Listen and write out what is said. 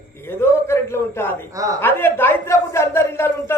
ఏదో ఒకరింట్లో ఉంటాది. అదే దారిద్ర బుద్ధి అందరి ఇళ్ళలో.